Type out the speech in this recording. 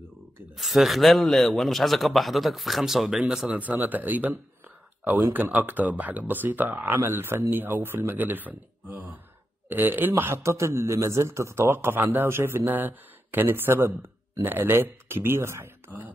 وكده. في خلال، وأنا مش عايز أكبر حضرتك، في 45 مثلا سنة تقريبا أو يمكن أكتر بحاجات بسيطة، عمل فني أو في المجال الفني. إيه المحطات اللي ما زلت تتوقف عندها وشايف انها كانت سبب نقلات كبيرة في حياتك؟